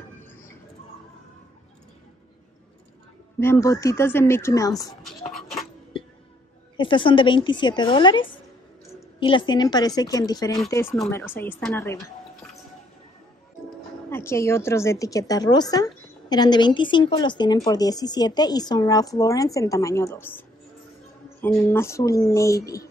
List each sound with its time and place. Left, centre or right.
3.3 s a woman's voice: centre
5.9 s music: left
6.8 s a woman's voice: left
14.1 s a woman's voice: centre